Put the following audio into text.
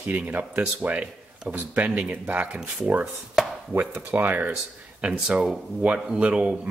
Heating it up this way, I was bending it back and forth with the pliers, and so what little